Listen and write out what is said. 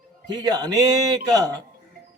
ಹೀಗೆ ಅನೇಕ.